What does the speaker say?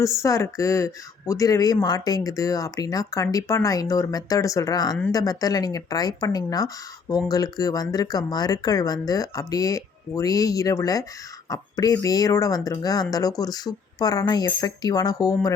பெருசாக இருக்குது, உதிரவே மாட்டேங்குது அப்படின்னா கண்டிப்பாக நான் இன்னொரு மெத்தடு சொல்கிறேன். அந்த மெத்தடில் நீங்கள் ட்ரை பண்ணிங்கன்னா உங்களுக்கு வந்திருக்க மருக்கள் வந்து அப்படியே ஒரே இரவில் அப்படியே வேரோடு வந்துருங்க. அந்தளவுக்கு ஒரு சூப்பரான எஃபெக்டிவான ஹோம்.